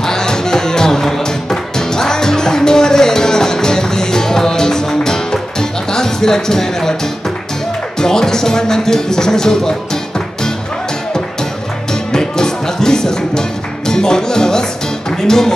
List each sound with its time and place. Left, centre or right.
0.0 s music: centre
8.0 s speech: centre
11.9 s music: centre